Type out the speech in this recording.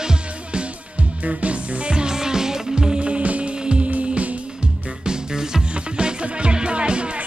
Beside me. Princess Pop like.